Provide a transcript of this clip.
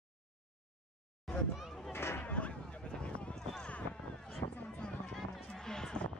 现在在我们演唱会。